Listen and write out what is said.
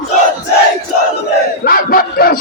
রাজপথের।